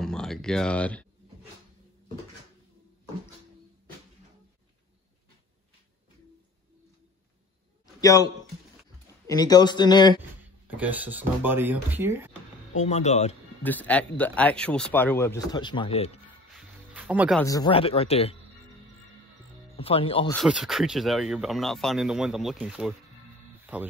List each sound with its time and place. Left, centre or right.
0.0 s speech: centre
7.8 s a sound: centre
9.3 s speech: centre
10.4 s speech: centre
12.7 s speech: left
13.7 s speech: centre
16.3 s music: centre
17.4 s speech: centre
19.8 s speech: left
20.3 s speech: centre